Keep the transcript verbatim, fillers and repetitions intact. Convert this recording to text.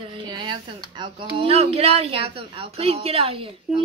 Can I have some alcohol? No, get out of here. Can I have some alcohol? Please get out of here.